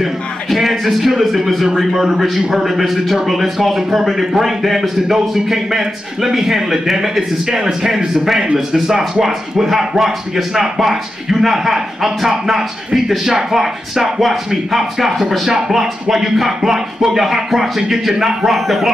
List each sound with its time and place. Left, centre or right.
0.0 s a man's voice: centre